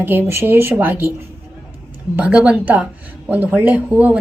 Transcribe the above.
ವಿಶೇಷವಾಗಿ ಭಗವಂತ ಒಂದು ಒಳ್ಳೆ ಹೂವನ್ನು.